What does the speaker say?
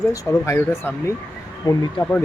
সড়ক হাই রোডের সামনেই মন্দিরটা আপনারা।